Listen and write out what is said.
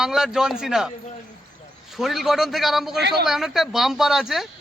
বাংলার জন সিনা। শরীর গঠন থেকে আরম্ভ করে সব অনেকটা বাম্পার আছে।